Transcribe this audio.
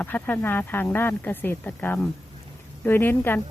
พัฒนาทางด้านเกษตรกรรม โดยเน้นการ